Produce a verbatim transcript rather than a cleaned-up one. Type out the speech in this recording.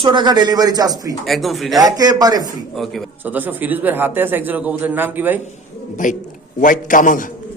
টাকা delivery charge free. একদম free না? একেবারে ফ্রি। ওকে ভাই। তো দর্শক, ফিরোজ ভাইয়ের হাতে আছে একজোড়া কবুতরের, নাম কি ভাই? ভাই, হোয়াইট কামাগা।